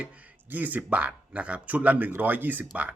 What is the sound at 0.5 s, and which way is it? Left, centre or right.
Speech, right.